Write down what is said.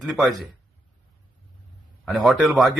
पाहिजे. आणि हॉटेल भाग्य.